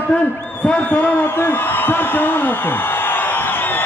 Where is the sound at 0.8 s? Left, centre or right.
Left.